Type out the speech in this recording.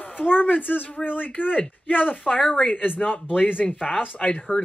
Performance is really good. Yeah, the fire rate is not blazing fast. I'd heard